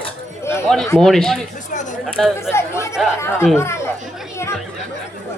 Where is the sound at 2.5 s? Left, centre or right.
Centre.